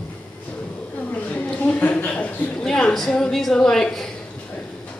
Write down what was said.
Yeah, so these are like